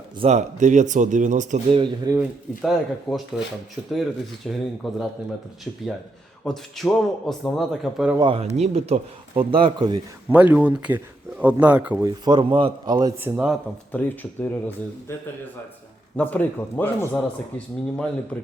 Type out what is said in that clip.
За 999 гривень і та, яка коштує там 4 тисячі гривень квадратний метр чи 5. От в чому основна така перевага? Нібито однакові малюнки, однаковий формат, але ціна там в 3-4 рази. Деталізація. Наприклад, можемо зараз якийсь мінімальний приклад.